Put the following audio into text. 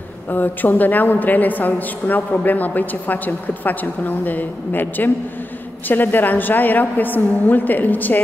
Ciondăneau între ele sau își puneau problema, băi, ce facem, cât facem, până unde mergem. Ce le deranja era că sunt multe licee.